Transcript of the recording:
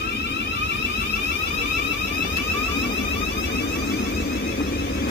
(no speech)